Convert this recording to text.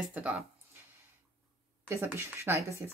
Da. Deshalb, ich schneide das jetzt.